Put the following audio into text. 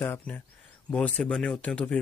आपने बहुत से बने होते हैं तो फिर।